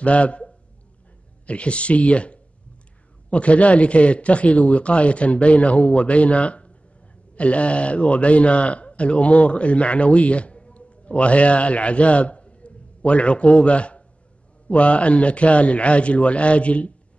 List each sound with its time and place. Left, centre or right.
0.0 s a man's voice: left